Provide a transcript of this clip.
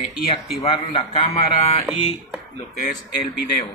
Y activar la cámara y lo que es el video.